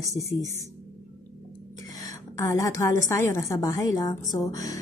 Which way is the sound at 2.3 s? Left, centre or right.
Centre.